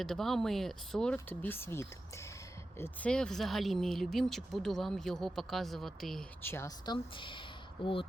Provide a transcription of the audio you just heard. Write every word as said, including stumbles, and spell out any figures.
Перед вами сорт Бісвіт. Це взагалі мій любімчик, буду вам його показувати часто. От.